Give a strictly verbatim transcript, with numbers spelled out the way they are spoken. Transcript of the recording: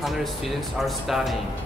Hundred students are studying.